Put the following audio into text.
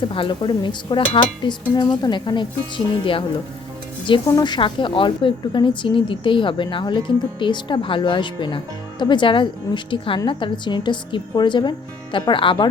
ভালো করে মিক্স করে হাফ টিস্পুনের মতন এখানে একটু চিনি দেওয়া হলো। যে কোনো শাকে অল্প একটুখানি চিনি দিতেই হবে, না হলে কিন্তু টেস্টটা ভালো আসবে না। তবে যারা মিষ্টি খান না তারা চিনিটা স্কিপ করে যাবেন। তারপর আবার।